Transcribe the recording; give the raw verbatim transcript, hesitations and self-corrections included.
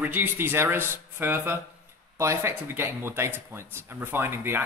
Reduce these errors further by effectively getting more data points and refining the